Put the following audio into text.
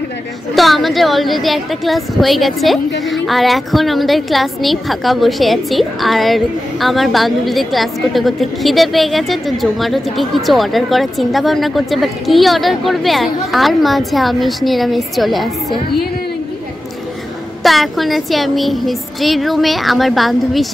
তো আমাদের অলরেডি একটা ক্লাস হয়ে গেছে, আর এখন আমাদের ক্লাস নেই, ফাঁকা বসে আছি। আর আমার বান্ধবীদের ক্লাস করতে করতে খিদে পেয়ে গেছে, তো জোম্যাটো থেকে কিছু অর্ডার করার চিন্তা ভাবনা করছে, বাট কী অর্ডার করবে। আর মাঝে আমিষ নিরামিষ চলে আসছে। তো এখন আছি আমি হিস্ট্রির রুমে আমার বান্ধবীর।